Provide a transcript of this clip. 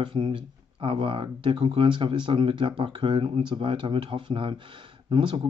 Aber der Konkurrenzkampf ist dann mit Gladbach, Köln und so weiter, mit Hoffenheim. Man muss mal gucken.